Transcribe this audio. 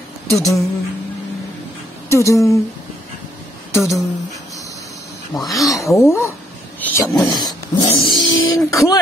ドゥドゥン、ドゥドゥン、ドゥドゥン。わお。